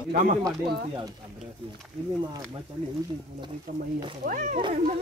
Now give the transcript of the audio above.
Kama madem si aggressive. Hivi machali hivi unajua kama hii hapa.